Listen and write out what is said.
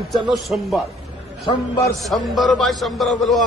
55, 100, 100, 100 bye 100.